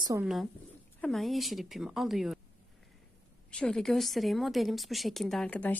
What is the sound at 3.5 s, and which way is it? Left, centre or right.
A woman's voice, centre.